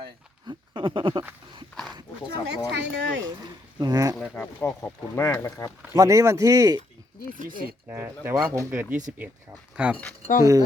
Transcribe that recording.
ช่องแอดชัยเลย นะฮะ นะครับ ก็ขอบคุณมากนะครับ วันนี้วันที่ 20 นะฮะแต่ว่าผมเกิด 21 ครับ ครับ คือ